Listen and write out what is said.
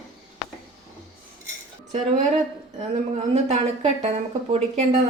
ചെറുപയർ നമുക്ക് ഒന്ന് തണുക്കട്ടെ, നമുക്ക് പൊടിക്കേണ്ടത്.